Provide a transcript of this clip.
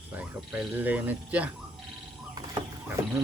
ใส่เข้าไปเลยนะจ๊ะ ตำหื้อ